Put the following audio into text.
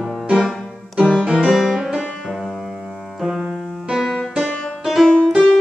(no speech)